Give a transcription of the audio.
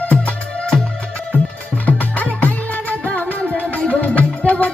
আরে আইলা রে দামান্দের ভাই বউ দেখতে।